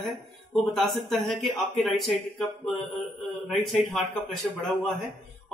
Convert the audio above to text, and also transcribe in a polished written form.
है, वो बता सकता है कि आपके right side heart का प्रेशर बढ़ा हुआ है।